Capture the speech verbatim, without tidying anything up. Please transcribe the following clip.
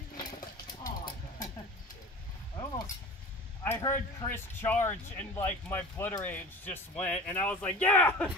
Oh. I almost... I heard Chris charge and like my blood rage just went and I was like, yeah!